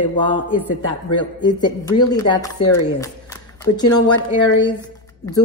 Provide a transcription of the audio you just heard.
Well, is it that real? Is it really that serious? But you know what, Aries? Do